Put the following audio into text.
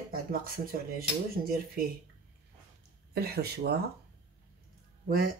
بعد ما قسمته على جوج ندير فيه الحشوه.